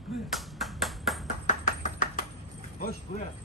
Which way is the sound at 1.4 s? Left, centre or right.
Left.